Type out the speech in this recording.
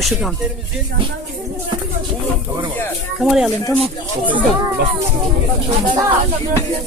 Şuradan. Kamerayı alayım, tamam. Burada.